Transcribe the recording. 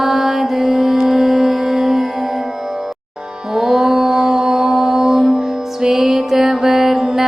ॐ श्वेतवर्ण।